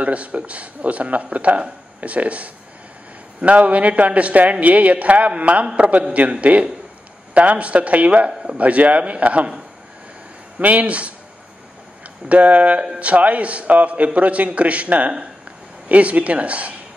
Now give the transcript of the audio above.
Respects, O son of Pritha, he says. Now we need to understand, ye yatha mam prapadyante tam tathaiva bhajami aham. Means the choice of approaching Krishna is within us.